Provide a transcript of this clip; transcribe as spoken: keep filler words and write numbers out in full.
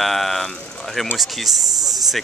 Rimouski.